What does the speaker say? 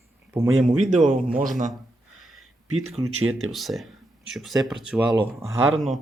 По моєму відео можна підключити все, щоб все працювало гарно.